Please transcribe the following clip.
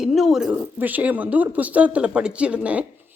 இன்னும் ஒரு விஷயம் வந்து ஒரு புஸ்தகத்தில் படிச்சிருந்தேன்.